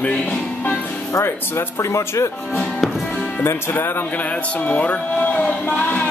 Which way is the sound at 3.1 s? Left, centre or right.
Left.